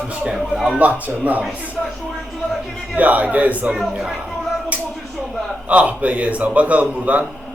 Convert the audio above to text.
Kendine. Allah canını almasın. Ya Ghezzal'ım ya. Ah be Ghezzal. Bakalım buradan.